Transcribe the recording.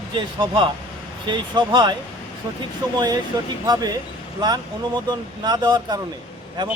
যে সভা, সেই সভায় সঠিক সময়ে সঠিকভাবে প্ল্যান অনুমোদন না দেওয়ার কারণে এবং